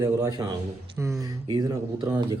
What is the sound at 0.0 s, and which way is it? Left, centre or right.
Speech, centre.